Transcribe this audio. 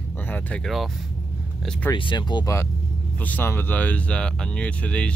On how to take it off. It's pretty simple, but for some of those that are new to these